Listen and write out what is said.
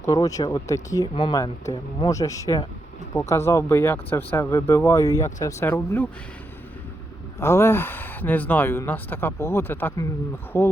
Коротше, от такі моменти. Може, ще показав би, як це все вибиваю, як це все роблю. Але не знаю, у нас така погода, так холодно.